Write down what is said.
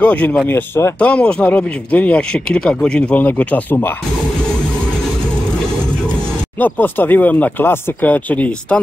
Godzin mam jeszcze. To można robić w Gdyni, jak się kilka godzin wolnego czasu ma. No, postawiłem na klasykę, czyli stan.